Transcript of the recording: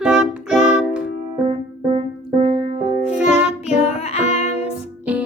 Clap, clap. Flap your arms.